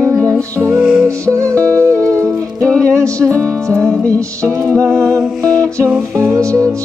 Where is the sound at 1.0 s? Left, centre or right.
Right.